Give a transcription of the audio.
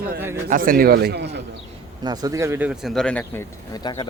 আছেন নি ভালোই? না, সদিকার ভিডিও করছেন, ধরেন এক মিনিট, আমি টাকাটা।